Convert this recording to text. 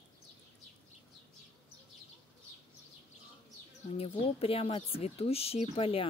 У него прямо цветущие поля.